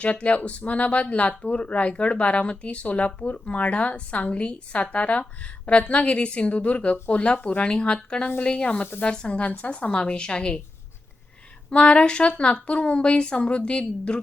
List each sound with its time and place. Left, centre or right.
0.0 s speech: left
9.9 s speech: centre
11.7 s speech: left